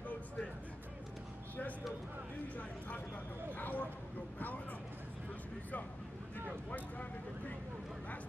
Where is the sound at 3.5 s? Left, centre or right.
Left.